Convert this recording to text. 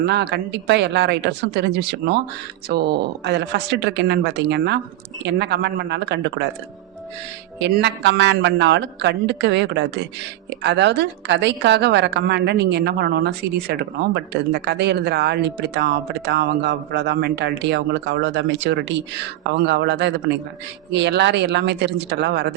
கண்டிப்பாக எல்லா ரைட்டர்ஸும் தெரிஞ்சு வச்சுக்கணும். ஸோ அதில் ஃபஸ்ட்டு ட்ரிக் என்னென்னு பார்த்தீங்கன்னா, என்ன கமெண்ட் பண்ணாலும் கண்டுக்கூடாது. என்ன கமெண்ட் பண்ணாலும் கண்டுக்கவே கூடாது. அதாவது கதைக்காக வர கமெண்டை நீங்கள் என்ன பண்ணணும்னா சீரியஸ் எடுக்கணும். பட் இந்த கதை எழுதுகிற ஆள் இப்படித்தான் அப்படித்தான், அவங்க அவ்வளோதான் மென்டாலிட்டி, அவங்களுக்கு அவ்வளோதான் மெச்சூரிட்டி, அவங்க அவ்வளோதான் இது பண்ணிக்கிறாங்க. இங்கே எல்லோரும் எல்லாமே தெரிஞ்சுட்டெல்லாம் வரது.